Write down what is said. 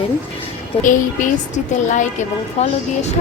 তো এই পেজটিতে লাইক এবং ফলো দিয়ে।